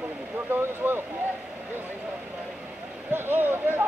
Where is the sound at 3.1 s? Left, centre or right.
Right.